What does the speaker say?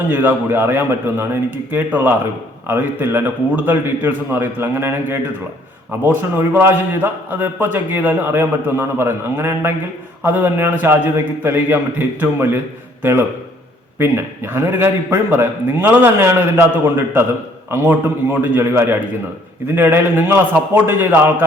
ചെയ്താൽ കൂടി അറിയാൻ പറ്റുമെന്നാണ് എനിക്ക് കേട്ടുള്ള അറിവ്. അറിയത്തില്ല, എന്റെ കൂടുതൽ ഡീറ്റെയിൽസ് ഒന്നും അറിയത്തില്ല, അങ്ങനെയാണ് ഞാൻ കേട്ടിട്ടുള്ളത്. അബോർഷൻ ഒരു പ്രാവശ്യം ചെയ്താൽ അത് എപ്പോൾ ചെക്ക് ചെയ്താലും അറിയാൻ പറ്റുമെന്നാണ് പറയുന്നത്. അങ്ങനെ ഉണ്ടെങ്കിൽ അത് തന്നെയാണ് ഷാജിദയ്ക്ക് തെളിയിക്കാൻ പറ്റിയ ഏറ്റവും വലിയ തെളിവ്. പിന്നെ ഞാനൊരു കാര്യം ഇപ്പോഴും പറയാം, നിങ്ങൾ തന്നെയാണ് ഇതിന്റെ അകത്ത് കൊണ്ടിട്ടതും അങ്ങോട്ടും ഇങ്ങോട്ടും ചെളിവാരി അടിക്കുന്നത്. ഇതിന്റെ ഇടയിൽ നിങ്ങളെ സപ്പോർട്ട് ചെയ്ത ആൾക്കാർ.